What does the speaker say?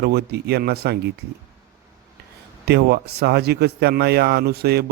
पार्वती यांना सांगितली. तेव्हा साहजिकच त्यांना या अनुसये.